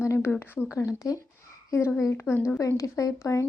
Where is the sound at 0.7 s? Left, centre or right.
Left.